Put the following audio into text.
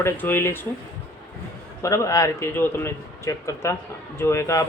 આપણે જોઈ લઈશું, બરાબર? આ રીતે જો તમને ચેક કરતા જો એક આ.